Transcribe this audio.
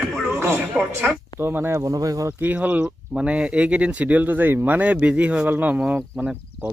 তো মানে বন্ধু বান্ধৱীসকল, কি হ'ল মানে এইকেইদিন চিডিউলটো যে ইমানেই বিজি হৈ গ'ল ন, মই মানে।